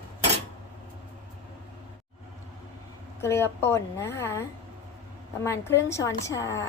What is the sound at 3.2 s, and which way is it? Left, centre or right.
A woman's voice, centre.